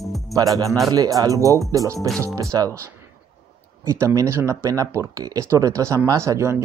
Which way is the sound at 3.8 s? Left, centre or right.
Right.